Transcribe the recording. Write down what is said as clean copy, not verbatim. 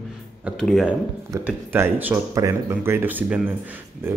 Ak turu yaayam nga tëj taay. Soo paree nag, da nga koy def si benn.